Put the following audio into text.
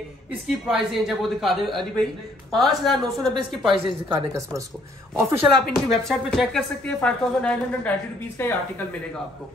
इसकी price range है वो दिखा दे अली भाई, 5990 इसकी प्राइस रेंज दिखा दे कस्टमर्स को। ऑफिशियल आप इनकी वेबसाइट पे चेक कर सकते हैं, 5990 रुपीज का ये आर्टिकल मिलेगा आपको।